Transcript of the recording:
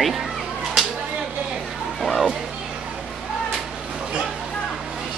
Wow.